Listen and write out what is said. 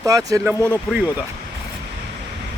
Для монопривода.